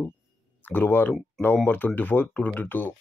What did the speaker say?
గురువారం, November 24, 2022.